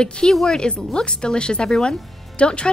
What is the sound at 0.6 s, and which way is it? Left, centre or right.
A woman's voice, centre.